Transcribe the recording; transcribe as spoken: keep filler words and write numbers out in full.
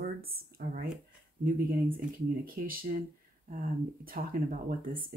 All right, new beginnings in communication, um, talking about what this